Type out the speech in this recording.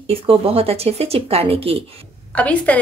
इसको बहुत अच्छे से चिपकाने की। अब इस तरह।